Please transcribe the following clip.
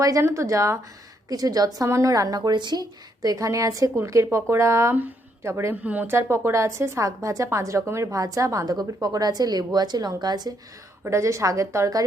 সবাই জানো তো যা কিছু যৎসামান্য রান্না করেছি। তো এখানে আছে কুলকের পকোড়া, তারপরে মোচার পকোড়া আছে, শাক ভাজা, 5 রকমের ভাজা, বাঁধাকপির পকোড়া আছে, লেবু আছে, লঙ্কা আছে, ওটা হচ্ছে শাকের তরকারি।